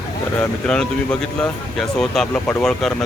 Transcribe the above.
तर मित्रांनो, तुम्ही बघितलं की असं होतं आपलं पडवळकर.